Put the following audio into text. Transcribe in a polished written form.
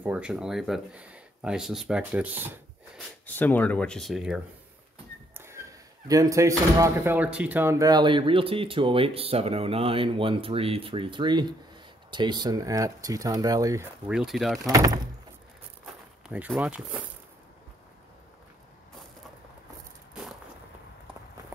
Unfortunately, but I suspect it's similar to what you see here. Again, Tayson Rockefeller, Teton Valley Realty, 208-709-1333. Tayson at TetonValleyRealty.com. Thanks for watching.